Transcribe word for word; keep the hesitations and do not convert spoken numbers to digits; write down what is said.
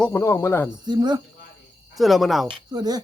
กมันออกมาแล้วหั่น ซิมเลย เสื้อเรามะนาว สวัสดี